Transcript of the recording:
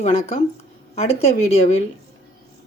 வணக்கம். அடுத்த வீடியோவில்.